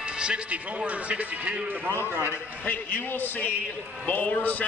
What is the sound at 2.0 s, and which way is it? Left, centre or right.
Speech, right.